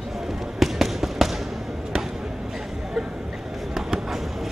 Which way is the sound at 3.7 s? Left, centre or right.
Centre.